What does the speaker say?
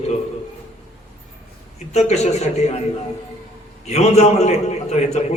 होतं, इथं कशासाठी आणला? घेऊन जा म्हणले. आता ह्याचा.